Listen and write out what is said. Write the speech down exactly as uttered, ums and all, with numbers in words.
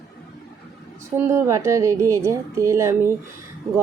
সুন্দর butter ready. এই যে তেল আমি।